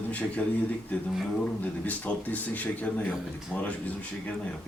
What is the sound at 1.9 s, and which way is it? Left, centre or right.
Speech, centre.